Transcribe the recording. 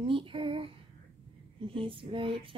Meet her, and he's very excited.